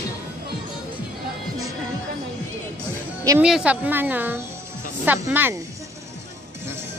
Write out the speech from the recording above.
一秒10蚊啊，10蚊。